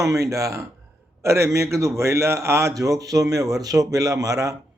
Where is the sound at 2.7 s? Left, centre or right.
Right.